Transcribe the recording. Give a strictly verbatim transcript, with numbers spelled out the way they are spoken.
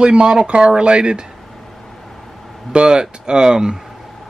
Model car related, but um,